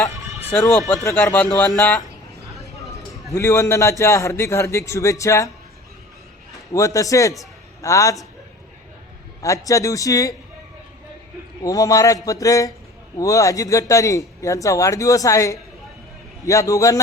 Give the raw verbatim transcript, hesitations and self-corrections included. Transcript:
सर्व पत्रकार बांधवांना धुलिवंदनाच्या हार्दिक हार्दिक शुभेच्छा व तसेच आज आजच्या दिवशी उमा महाराज पत्रे व अजित गट्टानी यांचा वाढदिवस आहे. या दोघांना.